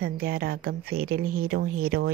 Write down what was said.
Sandhyaragam serial hero heroine.